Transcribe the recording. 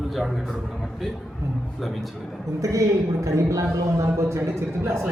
జాడలు ఎక్కడ కూడా మనకి లభించలేదు. ఇంతకీ ఇప్పుడు కడియపులంకలో ఉందనుకోవచ్చు అండి చిరుతపులి అసలు.